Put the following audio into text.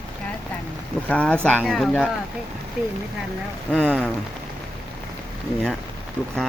ค้าสั่ง ลูกค้าสั่งคุณยาย ก็ปิ้งไม่ทันแล้ว นี่ฮะ ลูกค้า